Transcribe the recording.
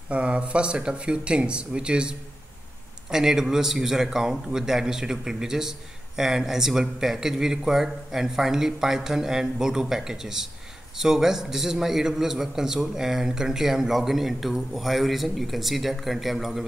First set up few things, which is an AWS user account with the administrative privileges and Ansible package we required, and finally Python and Boto packages. So guys, this is my AWS web console, and currently I'm logging into Ohio region. You can see that currently I'm logging.